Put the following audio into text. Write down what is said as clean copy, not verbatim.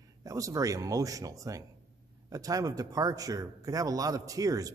That was a very emotional thing. A time of departure could have a lot of tears.